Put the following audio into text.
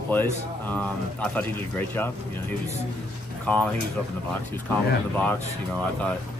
Plays. I thought he did a great job. You know, he was calm. He was up in the box. He was calm up in the box. You know, I thought.